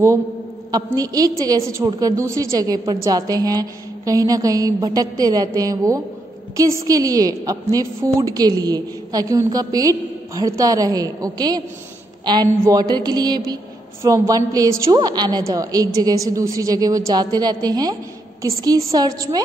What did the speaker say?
वो अपनी एक जगह से छोड़कर दूसरी जगह पर जाते हैं, कहीं ना कहीं भटकते रहते हैं। वो किसके लिए? अपने फूड के लिए, ताकि उनका पेट भरता रहे। Okay, and water के लिए भी, from one place to another, एक जगह से दूसरी जगह वो जाते रहते हैं, किसकी सर्च में?